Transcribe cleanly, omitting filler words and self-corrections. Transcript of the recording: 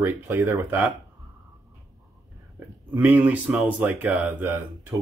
Great play there with that. It mainly smells like the